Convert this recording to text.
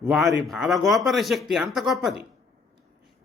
వారి భావగోపన శక్తి అంత గొప్పది.